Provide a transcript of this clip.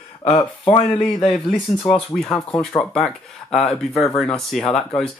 Finally, they've listened to us. We have Construct back. It'd be very, very nice to see how that goes.